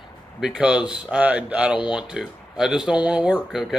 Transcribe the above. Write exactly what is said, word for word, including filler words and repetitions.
because I, I don't want to. I just don't want to work, okay?